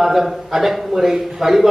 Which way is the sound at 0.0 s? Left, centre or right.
Centre.